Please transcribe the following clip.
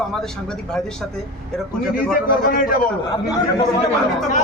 আমাদের সাংবাদিক ভাইদের সাথে এরকম যাতে তুমি নিজে ঘটনা করবে না এটা বলো। আমি তো।